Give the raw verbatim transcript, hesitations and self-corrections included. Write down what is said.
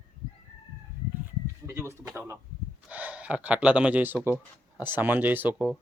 બીજી વસ્તુ બતાવો. આ ખાટલા તમે જોઈ શકો, આ સામાન જોઈ શકો.